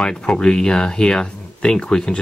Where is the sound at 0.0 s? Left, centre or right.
Centre.